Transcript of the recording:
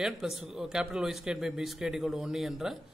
Plus capital Y square by B square equal 1 என்ற.